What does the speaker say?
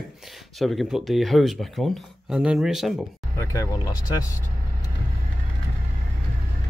So we can put the hose back on and then reassemble. Okay, one last test.